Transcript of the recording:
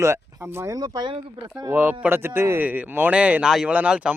ஆமாம், என்ன பையனுக்கு பிரச்சனை. ஒப்படைச்சிட்டு மோனே நான் இவ்வளோ நாள்.